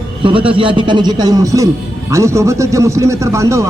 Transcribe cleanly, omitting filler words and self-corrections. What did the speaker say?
सोबतच या ठिकाणी जे काही मुस्लिम आणि सोबतच जे मुस्लिमेतर बांधव.